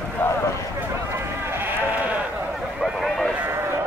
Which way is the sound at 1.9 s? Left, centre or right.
Right.